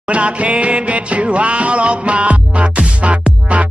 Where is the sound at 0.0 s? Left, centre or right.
Right.